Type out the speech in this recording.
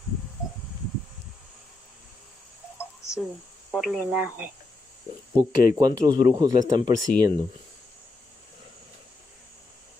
Sí, por linaje. Ok, ¿cuántos brujos la están persiguiendo?